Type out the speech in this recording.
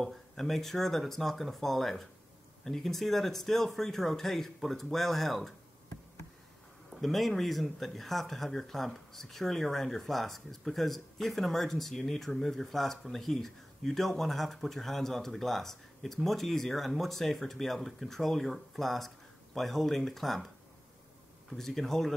And make sure that it's not going to fall out. And you can see that it's still free to rotate, but it's well held. The main reason that you have to have your clamp securely around your flask is because if in emergency you need to remove your flask from the heat, you don't want to have to put your hands onto the glass. It's much easier and much safer to be able to control your flask by holding the clamp, because you can hold it.